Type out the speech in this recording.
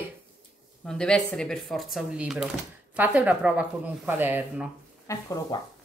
Non deve essere per forza un libro, fate una prova con un quaderno. Eccolo qua.